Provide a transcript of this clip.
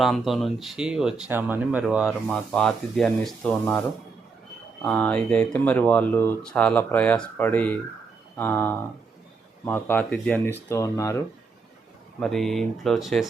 ప్రాంతం నుంచి వచ్చామని మరి వారు మాకు ఆతిథ్యాన్ని ఇస్తూ ఉన్నారు. ఇదైతే మరి వాళ్ళు చాలా ప్రయాసపడి మాకు ఆతిథ్యాన్ని ఇస్తూ ఉన్నారు. మరి ఇంట్లో చేసే.